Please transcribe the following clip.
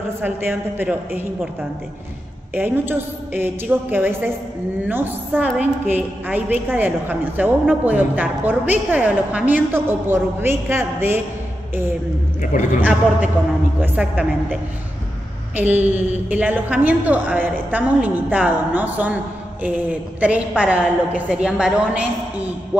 Resalté antes, pero es importante. Hay muchos chicos que a veces no saben que hay beca de alojamiento. O sea, uno puede optar por beca de alojamiento o por beca de aporte económico. Aporte económico, exactamente. El alojamiento, a ver, estamos limitados, ¿no? Son 3 para lo que serían varones y